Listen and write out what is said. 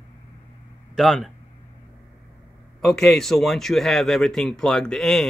Done. Okay, so once you have everything plugged in,